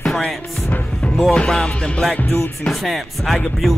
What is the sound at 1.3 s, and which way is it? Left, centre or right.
Music, centre.